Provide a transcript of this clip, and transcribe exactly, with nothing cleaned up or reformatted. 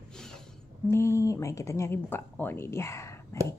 Ini mari kita nyari buka. Oh, ini dia. Mari.